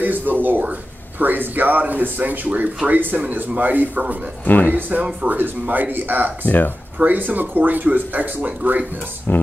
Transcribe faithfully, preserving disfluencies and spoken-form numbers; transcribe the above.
The Lord. Praise God in his sanctuary. Praise him in his mighty firmament. Mm. Praise him for his mighty acts. Yeah. Praise him according to his excellent greatness. Mm.